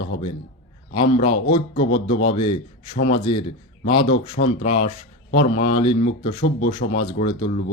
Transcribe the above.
হবেন। আমরা ঐক্যবদ্ধভাবে সমাজের মাদক, সন্ত্রাস, ফরমালিন মুক্ত সভ্য সমাজ গড়ে তুলব।